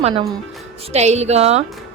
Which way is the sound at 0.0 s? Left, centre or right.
Right.